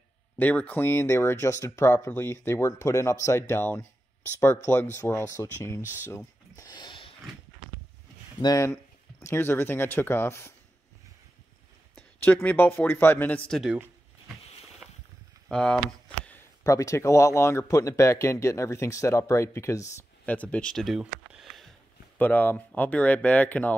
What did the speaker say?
They were clean, they were adjusted properly, they weren't put in upside down. Spark plugs were also changed, so. Then here's everything I took off. Took me about 45 minutes to do. Probably take a lot longer putting it back in, getting everything set up right, because that's a bitch to do. But I'll be right back and I'll